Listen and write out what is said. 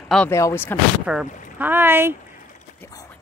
Oh, they always come to confirm. Hi.